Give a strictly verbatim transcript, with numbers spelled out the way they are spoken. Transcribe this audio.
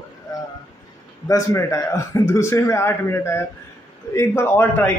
दस मिनट आया, दूसरे में आठ मिनट आया। तो एक बार और ट्राई।